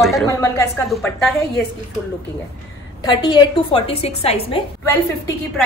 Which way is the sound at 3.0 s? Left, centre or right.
Centre.